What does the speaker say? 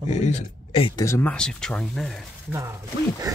It is. Ed, there's a massive train there. No.